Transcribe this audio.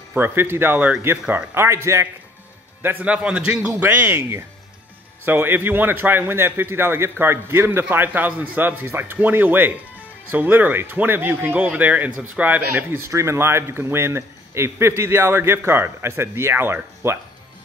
For a $50 gift card. All right, Jack, that's enough on the Jingu Bang. So if you want to try and win that $50 gift card, get him to 5,000 subs. He's like 20 away. So literally, 20 of you can go over there and subscribe, and if he's streaming live, you can win a $50 gift card. I said dollar. What?